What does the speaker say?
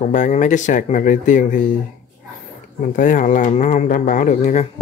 Còn mấy cái sạc mà rẻ tiền thì mình thấy họ làm nó không đảm bảo được nha các.